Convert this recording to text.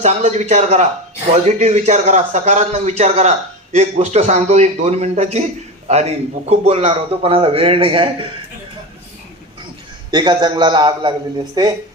चांगलाच विचार करा, पॉझिटिव्ह विचार करा, सकारात्मक विचार करा. एक गोष्ट सांगतो एक 2 मिनिटाची, आणि खूप बोलणार होतो पण आता वेळ नाही आहे. एका जंगलाला आग लागलेली असते.